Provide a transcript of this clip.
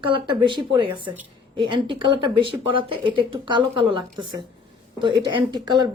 কালারটা বেশি পড়ে গেছে, এই অ্যান্টিক কালারটা বেশি পড়াতে এটা একটু কালো কালো লাগতেছে। তো এটা অ্যান্টিক কালার।